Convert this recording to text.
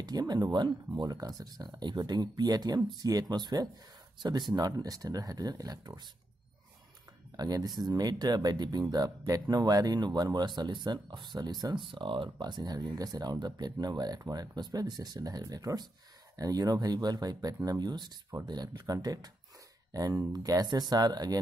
Atm and 1 molar concentration. If you are taking P atm, C atmosphere, so this is not an standard hydrogen electrodes. Again, this is made by dipping the platinum wire in 1 molar solution of solutions or passing hydrogen gas around the platinum wire at 1 atmosphere. This is standard hydrogen electrodes. And you know very well why platinum used for the electric contact. And gases are again